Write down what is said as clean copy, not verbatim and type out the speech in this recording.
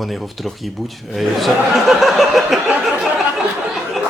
Вони його втрьох їбуть. І все.